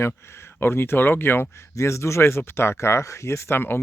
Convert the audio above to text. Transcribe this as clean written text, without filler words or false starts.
Ornitologią, więc dużo jest o ptakach. Jest tam o